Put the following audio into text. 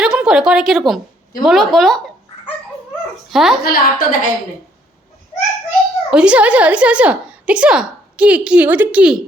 এরকম করে করে কিরকম বলো বলো। হ্যাঁ খালি হাতটা দেখায় এমনি। ওই দিছো, ওই দেখছো, দেখছো, দেখছো কি কি ওই কি?